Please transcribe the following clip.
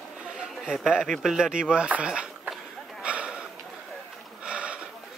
It better be bloody worth it.